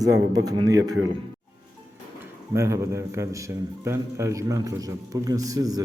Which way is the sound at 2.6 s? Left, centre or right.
Centre.